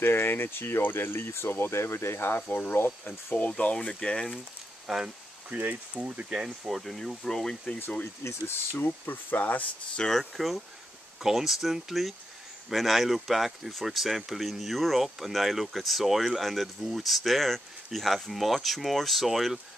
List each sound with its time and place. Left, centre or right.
0.0 s speech: left
3.3 s speech: left
3.7 s speech: left
4.8 s speech: centre
5.9 s speech: right
6.3 s speech: centre
6.7 s speech: centre
8.0 s speech: left
8.8 s speech: left
10.0 s speech: centre